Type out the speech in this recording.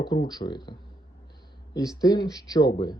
Прокручуєте. І з тим, щоби.